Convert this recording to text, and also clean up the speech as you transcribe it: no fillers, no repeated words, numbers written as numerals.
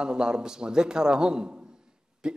الله، Rebbi subḥanahu ذكرهم.